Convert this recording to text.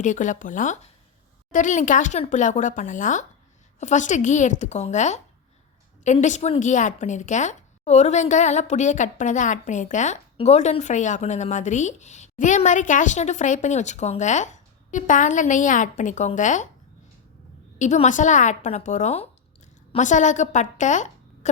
வீடியோக்குள்ளே போகலாம். தெரியல, நீங்கள் கேஷ்நட் புலாவ் கூட பண்ணலாம். ஃபஸ்ட்டு கீ எடுத்துக்கோங்க. 2 spoon key add பண்ணியிருக்கேன். ஒரு வெங்காயம் நல்லா பொடியாக கட் பண்ணதை ஆட் பண்ணியிருக்கேன். கோல்டன் ஃப்ரை ஆகணும் இந்த மாதிரி. இதே மாதிரி கேஷ்நட்டும் ஃப்ரை பண்ணி வச்சுக்கோங்க. பேனில் நெய்யை ஆட் பண்ணிக்கோங்க. இப்போ மசாலா ஆட் பண்ண போகிறோம். மசாலாவுக்கு பட்டை,